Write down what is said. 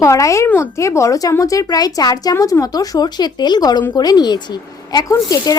কড়াইয়ের মধ্যে বড় চামচের প্রায় 4 চামচ মতো সর্ষের তেল গরম করে নিয়েছি। এখন কেটে